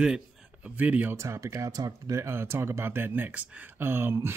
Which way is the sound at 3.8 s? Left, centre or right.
Right.